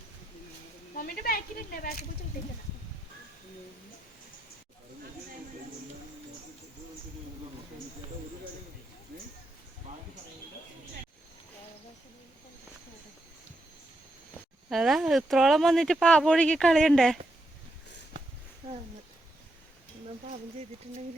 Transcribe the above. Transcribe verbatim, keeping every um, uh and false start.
മമ്മിന്റെ ബാക്കിലുണ്ട്, ബാക്കിൽ പോയി ചവിട്ടിക്കണം. അതാ ഇത്രോളം വന്നിട്ട് പാപൊഴുകി കളയണ്ടേ? പാപം ചെയ്തിട്ടുണ്ടെങ്കിൽ.